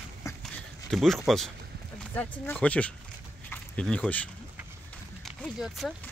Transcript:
Ты будешь купаться? Обязательно. Хочешь или не хочешь? Придется.